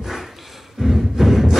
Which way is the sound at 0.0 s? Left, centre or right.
Centre.